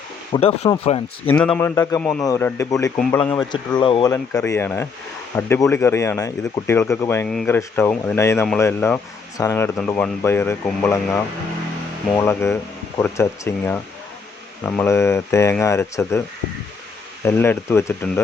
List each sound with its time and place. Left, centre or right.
0.3 s speech: left
1.3 s speech: centre
3.8 s speech: centre
17.2 s speech: centre